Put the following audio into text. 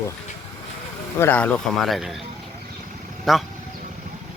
ธรรมดารถเข้ามาได้เลย เนาะ